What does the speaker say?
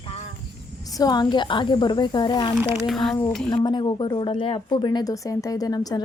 So ಹಾಗೆ ಹಾಗೆ ಬರಬೇಕಾದ್ರೆ on the way ನಾವು ನಮ್ಮ ಮನೆಗೆ ಹೋಗೋ ರೋಡಲ್ಲೇ ಅಪ್ಪು ಬೆಣ್ಣೆ ದೋಸೆ ಅಂತ ಇದೆ ನಮ್ಮ.